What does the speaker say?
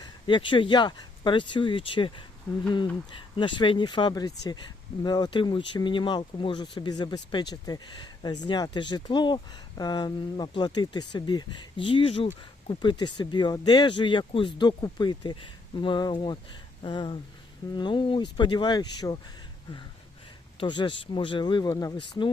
Якщо я, працюючи на швейній фабриці, отримуючи мінімалку, можу собі забезпечити зняти житло, оплатити собі їжу, купити собі одежу якусь, докупити. От. Ну, і сподіваюся, що то вже ж, можливо, на весну.